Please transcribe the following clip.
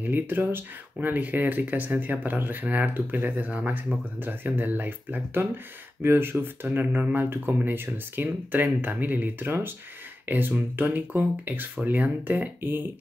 Mililitros, una ligera y rica esencia para regenerar tu piel gracias a la máxima concentración del Life Plankton. Biosoft Toner Normal to Combination Skin, 30 mililitros. Es un tónico exfoliante y